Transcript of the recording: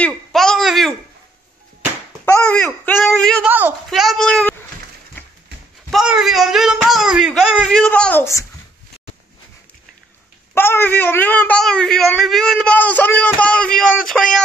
Bottle review. Bottle review. Gonna review the bottle. Bottle review. I'm doing a bottle review. Gotta review the bottles. Bottle review. I'm doing a bottle review. I'm reviewing the bottles. I'm doing a bottle review on the 20